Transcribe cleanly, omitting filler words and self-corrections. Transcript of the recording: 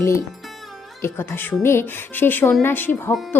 একথা শুনে সেই সন্ন্যাসী ভক্ত।